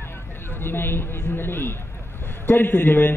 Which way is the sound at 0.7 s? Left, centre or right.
Left.